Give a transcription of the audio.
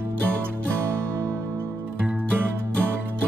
(no speech)